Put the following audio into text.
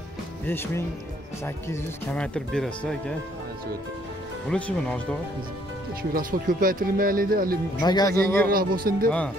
5800 kamaytirib berasiz, aka. Bulichi, buni, Hoji tog'a? Shu расход ko'paytirmaylik deb, haligi yengilroq bo'lsin deb. Ha.